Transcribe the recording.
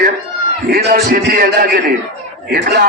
ही जर शेती एकदा गेली, इथला.